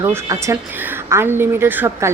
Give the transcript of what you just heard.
আরও আছে আনলিমিটেড সব।